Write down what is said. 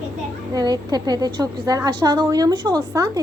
Evet, tepede çok güzel. Aşağıda oynamış olsan.